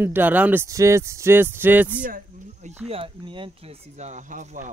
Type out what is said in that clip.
Around straight, straight, straight. Here in the entrance is a have a